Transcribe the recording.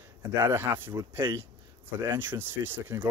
And the other half you would pay for the entrance fee so you can go.